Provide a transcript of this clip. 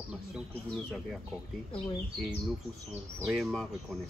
Que vous nous avez accordée et nous vous sommes vraiment reconnaissants.